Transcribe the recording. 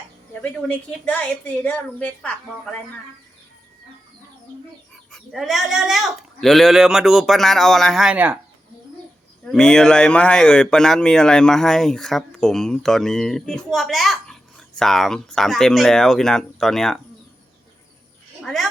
เดี๋ยวไปดูในคลิปเด้อ FC เด้อลุงเบสฝากบอกอะไรมา เร็วเร็วเร็วเร็ว เร็วเร็วเร็วมาดูป้านัทเอาอะไรให้เนี่ย มีอะไรมาให้เอ่ยป้านัทมีอะไรมาให้ครับ ผมตอนนี้ กี่ขวบแล้ว สามเต็มแล้วพี่นัทตอนเนี้ย มาเร็ว